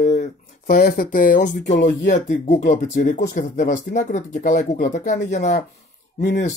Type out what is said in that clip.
Θα έθετε ως δικαιολογία την κούκλα ο Πιτσιρίκος και θα την έβαζε στην άκρη ότι και καλά η κούκλα τα κάνει για να μην είναι.